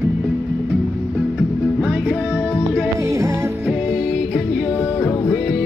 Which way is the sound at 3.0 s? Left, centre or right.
Right.